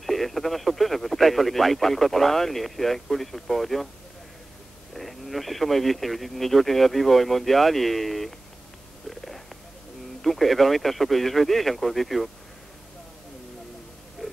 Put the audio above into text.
Sì, è stata una sorpresa perché negli Eccoli qua, i quattro ultimi 4 polacchi. Anni, sì, eccoli sul podio. Non si sono mai visti negli ordini di arrivo ai mondiali, dunque è veramente una sorpresa. Gli svedesi ancora di più.